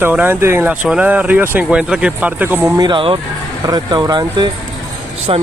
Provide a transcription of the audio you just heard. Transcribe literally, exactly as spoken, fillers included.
Restaurante en la zona de arriba se encuentra que parte como un mirador. Restaurante San